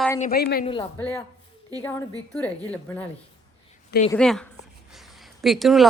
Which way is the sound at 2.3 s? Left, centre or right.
Centre.